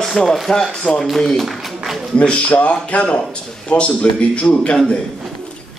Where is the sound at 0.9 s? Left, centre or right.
Left.